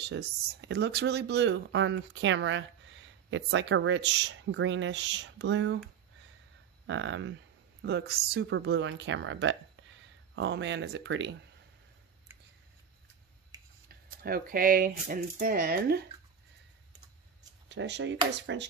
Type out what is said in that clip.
It looks really blue on camera. It's like a rich greenish blue. Looks super blue on camera, but oh man, is it pretty. Okay, and then, did I show you guys French